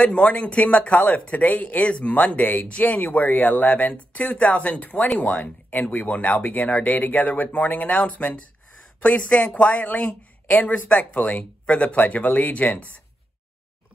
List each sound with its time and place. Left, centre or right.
0.0 s a woman's voice: left